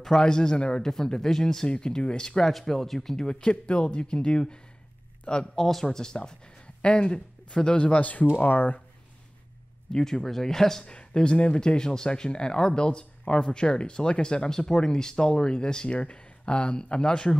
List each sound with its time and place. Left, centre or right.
0.0 s a man's voice: centre
3.3 s speech: left
5.7 s a man's voice: centre; by 8.3 s left
8.4 s speech: left
9.9 s a man's voice: centre
10.9 s speech: left